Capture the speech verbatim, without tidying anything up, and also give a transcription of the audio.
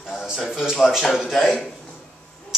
Uh, so first live show of the day.